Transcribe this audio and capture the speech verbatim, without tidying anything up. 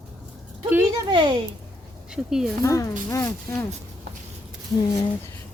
শুকিয়ে যাবে। শুকিয়ে যাবে না? হুম হুম হুম। হ্যাঁ।